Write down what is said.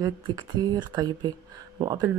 جد كتير طيبة. وقبل.